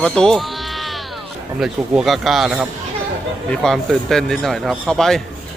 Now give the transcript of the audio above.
ประตู ออมเล็ตกลัวๆกล้าๆนะครับ มีความตื่นเต้นนิดหน่อยนะครับ เข้าไป